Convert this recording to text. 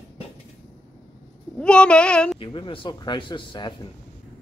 Woman! Cuban Missile Crisis 7.